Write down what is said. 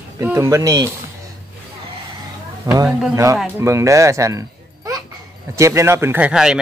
ເປັນຕຸ່ມເບິດນີ້. ໂອ້ຍ ເນາະ ເບິ່ງເດີຊັ້ນ ເຈັບເດ້ເນາະ ເປັນໄຂ້ໆ.